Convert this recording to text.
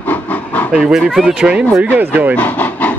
Are you waiting for the train? Where are you guys going?